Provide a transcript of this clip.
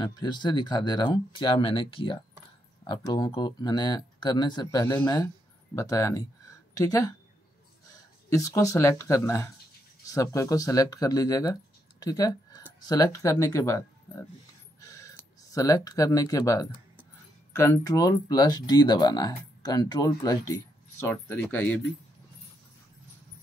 मैं फिर से दिखा दे रहा हूँ क्या मैंने किया, आप लोगों को मैंने करने से पहले मैं बताया नहीं, ठीक है। इसको सेलेक्ट करना है, सबको को सेलेक्ट कर लीजिएगा, ठीक है। सेलेक्ट करने के बाद Ctrl+D दबाना है, Ctrl+D, short तरीका ये भी।